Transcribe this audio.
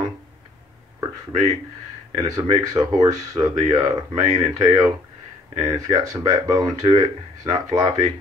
Works for me. And it's a mix of horse of the mane and tail, and it's got some backbone to it. It's not floppy.